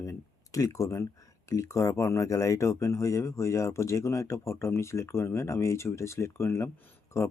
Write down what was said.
Click করবেন। Click করার পর আপনার গ্যালারিটা ওপেন হয়ে যাবে। হয়ে যাওয়ার পর যে কোনো একটা ফটো আপনি সিলেক্ট করে নেবেন। আমি এই ছবিটা সিলেক্ট করে নিলাম। করার